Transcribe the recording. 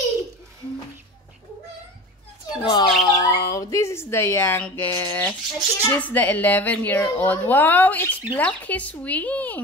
Wow, this is the youngest. This is the 11-year-old. Wow, it's black his wing.